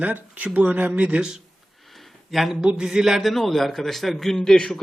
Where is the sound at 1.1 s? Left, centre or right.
Centre.